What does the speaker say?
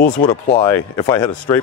Rules would apply if I had a straight